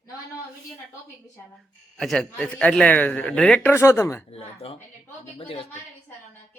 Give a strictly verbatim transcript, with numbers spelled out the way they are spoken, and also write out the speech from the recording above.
નવા નવા વિડીયોના ટોપિક વિચારવાના. અચ્છા, એટલે ડિરેક્ટર છો તમે? એટલે તો એટલે ટોપિક બધા બધી વસ્તુ. મારે વિચારવાના.